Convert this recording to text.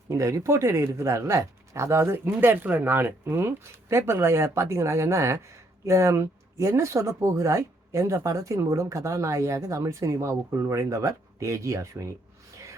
இந்த ரிப்போர்ட்டர் இருக்கிறார்ல, அதாவது இந்த இடத்துல நான் பேப்பரில் பார்த்தீங்கன்னா என்ன சொல்ல போகிறாய் என்ற படத்தின் மூலம் கதாநாயகியாக தமிழ் சினிமாவுக்குள் நுழைந்தவர் தேஜி அஸ்வினி.